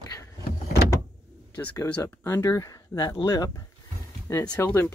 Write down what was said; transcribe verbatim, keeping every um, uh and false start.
Just goes up under that lip, and it's held in